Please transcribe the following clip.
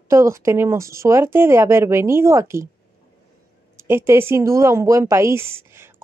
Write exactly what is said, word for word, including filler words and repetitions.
Todos tenemos suerte de haber venido aquí. Este es sin duda un buen país.